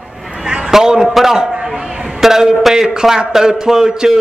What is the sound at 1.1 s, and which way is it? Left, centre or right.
Speech, centre.